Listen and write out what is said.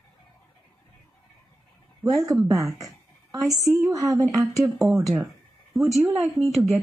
Welcome back. I see you have an active order. Would you like me to get